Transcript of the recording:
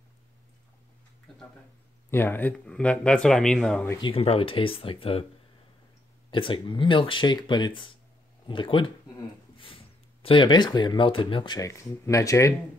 That's not bad. Yeah, that's what I mean though. Like you can probably taste like the, it's like milkshake, but it's liquid. So yeah, basically a melted milkshake. Nightshade?